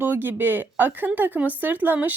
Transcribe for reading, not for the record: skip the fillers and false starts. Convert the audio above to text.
Gibi Akın takımı sırtlamış.